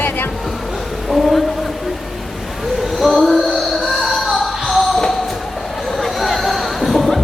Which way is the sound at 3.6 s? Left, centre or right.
Centre.